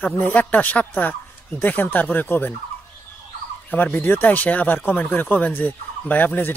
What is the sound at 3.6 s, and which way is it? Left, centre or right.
Speech, left.